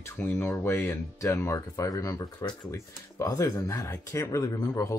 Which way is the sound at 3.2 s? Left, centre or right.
Left.